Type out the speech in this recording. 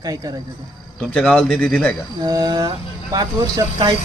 काय करायचं ते? तुमच्या गावाला निधी दिलाय का? 5 वर्षात काहीच.